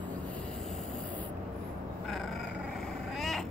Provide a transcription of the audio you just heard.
(no speech)